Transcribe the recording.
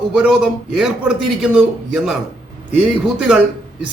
ഉപരോധം ഏർപ്പെടുത്തിയിരിക്കുന്നു എന്നാണ്. ഈ ഹൂത്തികൾ